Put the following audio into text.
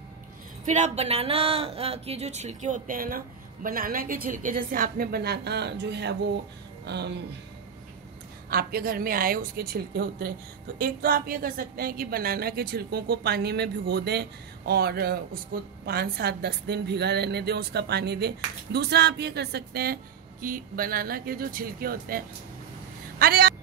फिर आप बनाना के जो छिलके होते हैं ना, बनाना के छिलके, जैसे आपने बनाना जो है वो आपके घर में आए, उसके छिलके उतरे, तो एक तो आप ये कर सकते हैं कि बनाना के छिलकों को पानी में भिगो दें और उसको 5, 7, 10 दिन भीगा रहने दें, उसका पानी दें। दूसरा आप ये कर सकते हैं कि बनाना के जो छिलके होते हैं, अरे।